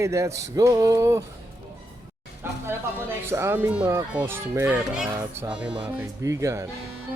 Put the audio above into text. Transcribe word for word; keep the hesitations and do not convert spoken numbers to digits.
Let's go! Sa aming mga customer at sa aking mga kaibigan.